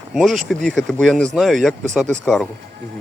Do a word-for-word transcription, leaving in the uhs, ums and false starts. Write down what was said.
Можеш під'їхати, бо я не знаю, як писати скаргу.